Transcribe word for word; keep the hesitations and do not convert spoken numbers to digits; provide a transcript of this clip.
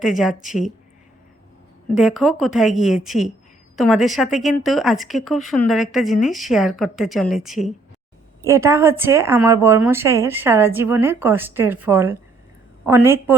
যাচ্ছি। দেখো কোথায় গিয়েছি। তোমাদের সাথে কিন্তু আজকে খুব সুন্দর একটা জিনিস শেয়ার করতে চলেছি। এটা হচ্ছে আমার বরমশাইয়ের সারা জীবনের কষ্টের ফল। অনেক।